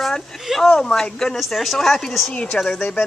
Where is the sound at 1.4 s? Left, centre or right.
Centre.